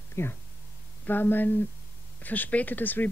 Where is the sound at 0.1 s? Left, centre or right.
Left.